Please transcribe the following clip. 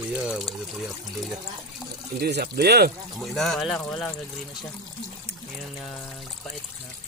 Ya, ito ya, ya. Hindi si Abdo ya. Amo ina. Wala, green na siya. Ngayon nagpait na.